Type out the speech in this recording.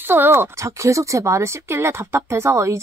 했어요. 계속 제 말을 씹길래 답답해서.